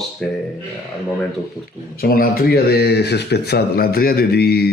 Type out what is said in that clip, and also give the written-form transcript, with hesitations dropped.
Al momento opportuno. Diciamo, la triade si è spezzata, la triade di